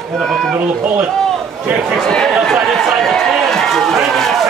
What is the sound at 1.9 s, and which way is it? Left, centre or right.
Speech, centre.